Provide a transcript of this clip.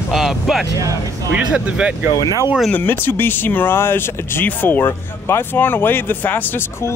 But we just had the Vette go, and now we're in the Mitsubishi Mirage G4. By far and away, the fastest, coolest.